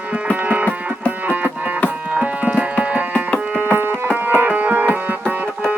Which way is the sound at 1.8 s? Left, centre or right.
Right.